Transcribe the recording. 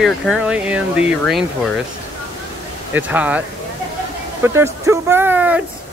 We are currently in the rainforest. It's hot, but there's two birds!